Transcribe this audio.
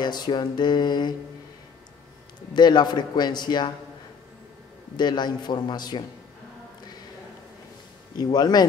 Variación de la frecuencia de la información. Igualmente,